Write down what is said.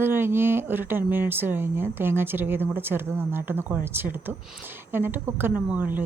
അത് കഴിഞ്ഞ് ഒരു 10 മിനിറ്റ്സ് കഴിഞ്ഞ് തേങ്ങ ചിരവിയതും കൂടെ ചേർത്ത് നന്നായിട്ടൊന്ന് കുഴച്ചെടുത്തു. എന്നിട്ട് കുക്കറിന് മുകളിൽ.